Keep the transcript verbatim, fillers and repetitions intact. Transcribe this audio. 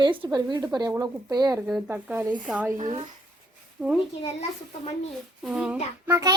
Waste பாரு, வீடு பாரு, எவ்வளோ குப்பையாக இருக்குது. தக்காளி, காய். இன்னைக்கு இதெல்லாம் சுத்தம் பண்ணி நீட்டா.